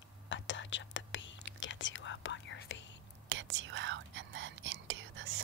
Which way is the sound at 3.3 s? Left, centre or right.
Right.